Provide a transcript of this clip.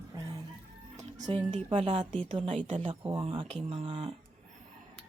Friend. So hindi pa lahat dito na idala ko ang aking mga.